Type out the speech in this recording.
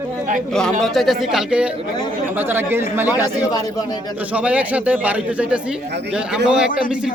তো আমরাও চাইতেছি কালকে আমরা যারা গ্যারেজ মালিক আছি, তো সবাই একসাথে বাড়িতে চাইতেছি যে আমরাও একটা মিছিল।